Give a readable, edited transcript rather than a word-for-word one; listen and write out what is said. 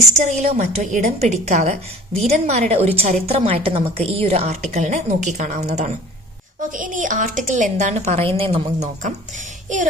ഹിസ്റ്ററിയിലോ മറ്റോ ഇടം പിടിക്കാതെ വീരന്മാരുടെ ഒരു ചരിത്രമായിട്ട് നമുക്ക് ഈ ഒരു ആർട്ടിക്കിളിനെ നോക്കിക്കാണാവുന്നതാണ്. ഓക്കെ, ഇനി ഈ ആർട്ടിക്കിളിൽ എന്താണ് പറയുന്നത് നമുക്ക് നോക്കാം. ഈ ഒരു